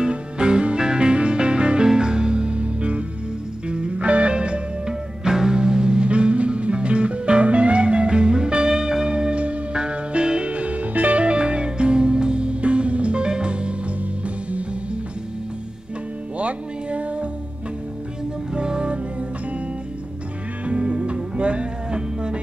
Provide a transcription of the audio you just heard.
Walk me out in the morning, you my honey.